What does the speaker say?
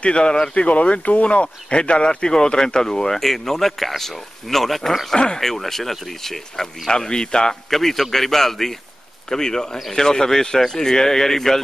Dall'articolo 21 e dall'articolo 32. E non a caso, non a caso, è una senatrice a vita. A vita. Capito Garibaldi? Capito? Se lo sapesse Garibaldini.